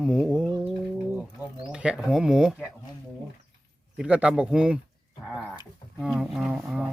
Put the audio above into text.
หมูโอ้ หัวหมู แคะหัวหมู แกะหัวหมู กินก็ตำบักฮุง อ่า เอาเอาเอา